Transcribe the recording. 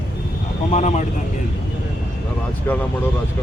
ಅಪಮಾನ ಮಾಡಿದಂಗೆ ಅಂತ. ರಾಜಕಾರಣ ಮಾಡೋ ರಾಜಕಾರಣ.